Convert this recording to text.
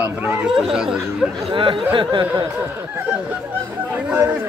Prima che sto.